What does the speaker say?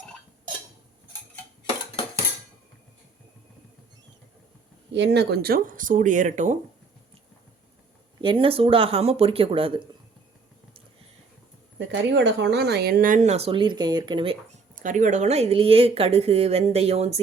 எண்ணெய் கொஞ்சம் சூடு ஏறட்டும். எண்ணெய் சூடாகாமல் பொரிக்கக்கூடாது. இந்த கறி வடகம்னா நான் என்னன்னு நான் சொல்லியிருக்கேன் ஏற்கனவே. கறி வடகம்னா இதுலேயே கடுகு, வெந்தயம்,